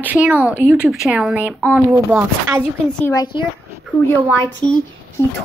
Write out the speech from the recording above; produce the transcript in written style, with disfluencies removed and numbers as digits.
Channel, YouTube channel name on Roblox. As you can see right here, Pooya YT. He